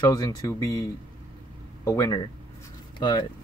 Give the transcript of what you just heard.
Chosen to be a winner. But